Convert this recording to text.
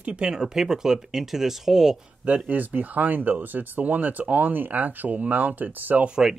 Pin or paper clip into this hole that is behind those. It's the one that's on the actual mount itself right